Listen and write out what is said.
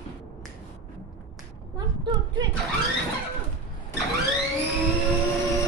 One, two, three.